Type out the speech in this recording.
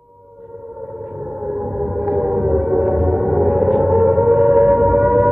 (no speech)